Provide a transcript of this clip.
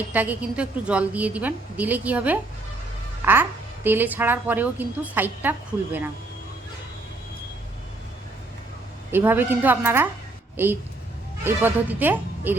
সাইডটাকে কিন্তু একটু জল দিয়ে দিবেন, দিলে কি হবে, আর তেলে ছাড়ার পরেও কিন্তু সাইডটা খুলবে না। এইভাবে কিন্তু আপনারা এই পদ্ধতিতে এই।